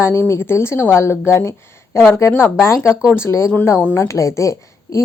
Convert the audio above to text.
కానీ మీకు తెలిసిన వాళ్ళకి కానీ ఎవరికైనా బ్యాంక్ అకౌంట్స్ లేకుండా ఉన్నట్లయితే ఈ